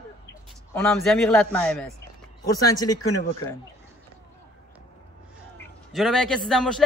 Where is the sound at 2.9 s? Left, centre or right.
Left.